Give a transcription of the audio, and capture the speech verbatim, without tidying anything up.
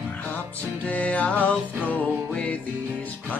Perhaps someday I'll throw away these crutches.